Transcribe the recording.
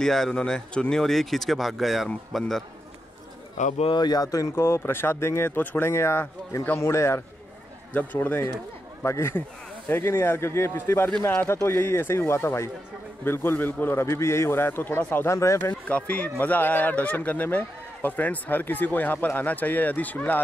लिया यार उन्होंने चुन्नी और यही खींच के भाग गए यार बंदर। अब या तो इनको प्रसाद देंगे तो छोड़ेंगे, या इनका मूड है यार जब छोड़ दें ये, बाकी है कि नहीं यार, क्योंकि पिछली बार भी मैं आया था तो यही ऐसे ही हुआ था भाई, बिल्कुल बिल्कुल, और अभी भी यही हो रहा है, तो थोड़ा सावधान रहे फ्रेंड्स। काफ़ी मज़ा आया यार दर्शन करने में, और फ्रेंड्स हर किसी को यहाँ पर आना चाहिए यदि शिमला।